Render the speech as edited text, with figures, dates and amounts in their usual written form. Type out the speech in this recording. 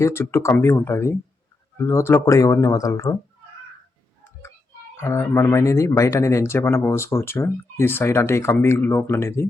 చుట్టూ కంబి ఉంటది. లోతులో కూడా ఎవరిని వదలరు. మనం అనేది బయట అనేది ఎంతసేపు అయినా పోసుకోవచ్చు. ఈ సైడ్ అంటే ఈ కంబి లోపల అనేది.